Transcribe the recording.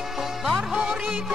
כבר הוריד.